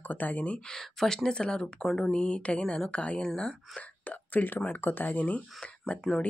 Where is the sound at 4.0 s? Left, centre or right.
Left.